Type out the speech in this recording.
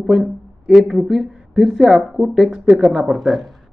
2.8 rupees फिर से आपको टैक्स पे करना पड़ता है।